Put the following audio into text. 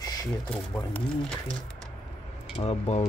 Вообще труба нифига. Обалдеть.